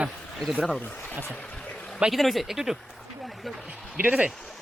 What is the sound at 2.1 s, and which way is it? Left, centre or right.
Speech, centre.